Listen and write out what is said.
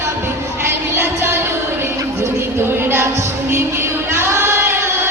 একলা চলো রে, যদি তোর ডাক শুনে কেউ না।